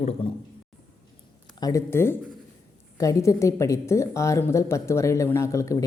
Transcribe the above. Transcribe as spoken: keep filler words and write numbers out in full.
கொடுக்கணும். அடுத்து கடிதத்தை படித்து ஆறு முதல் பத்து வரையுள்ள வினாக்களுக்கு விடை.